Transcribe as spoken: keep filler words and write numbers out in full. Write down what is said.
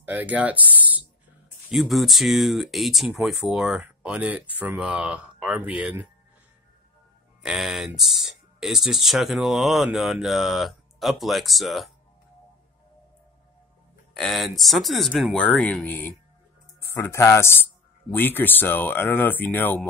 I got Ubuntu eighteen point four on it from uh, Armbian, and it's just chugging along on uh, Uplexa. And something has been worrying me for the past week or so. I don't know if you know,